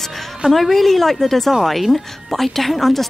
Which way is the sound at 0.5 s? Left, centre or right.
Centre.